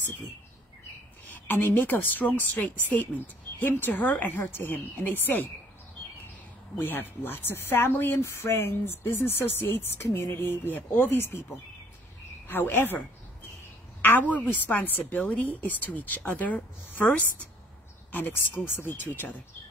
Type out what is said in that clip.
And they make a strong statement, him to her and her to him. And they say, we have lots of family and friends, business associates, community. We have all these people. However, our responsibility is to each other first and exclusively to each other.